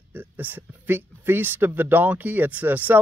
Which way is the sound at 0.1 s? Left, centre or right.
Right.